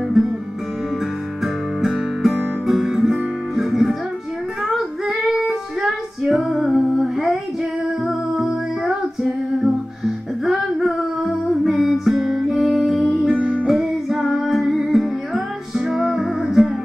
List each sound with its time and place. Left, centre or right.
0.2 s guitar: centre
1.4 s music: centre
4.6 s child singing: centre
8.0 s music: centre
10.5 s music: centre
13.3 s music: centre
13.7 s music: centre